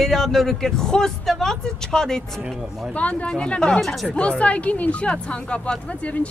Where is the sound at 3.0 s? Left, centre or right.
Left.